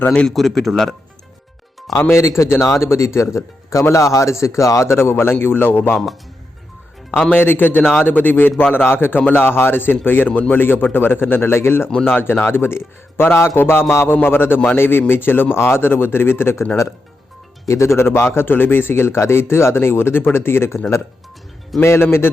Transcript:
ரணில் குறிப்பிட்டுள்ளார். அமெரிக்க ஜனாதிபதி தேர்தல், கமலா ஹாரிஸுக்கு ஆதரவு வழங்கியுள்ள ஒபாமா. அமெரிக்க ஜனாதிபதி வேட்பாளராக கமலா ஹாரிஸின் பெயர் முன்மொழியப்பட்டு வருகின்ற நிலையில் முன்னாள் ஜனாதிபதி பராக் ஒபாமாவும் அவரது மனைவி மிச்சலும் ஆதரவு தெரிவித்திருக்கின்றனர். இது தொடர்பாக தொலைபேசியில் கதைத்து அதனை உறுதிப்படுத்தியிருக்கின்றனர். மேலும் இது